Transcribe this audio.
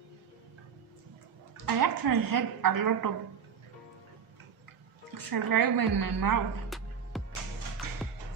I actually had a lot of saliva in my mouth.